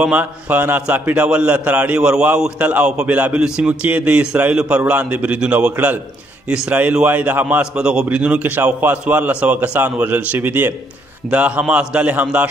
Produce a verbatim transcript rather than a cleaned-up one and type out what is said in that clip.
اوومه په ناڅاپي ډول له تراړې ور واوښتل او په بېلابېلو سیمو کې د اسراییلو پر وړاندې بریدونه وکړل. اسراییل وايي د حماس په دغو بریدونو کې شاوخوا څوارلس سوه کسان وژل شوي دي. د حماس ډلې همدا.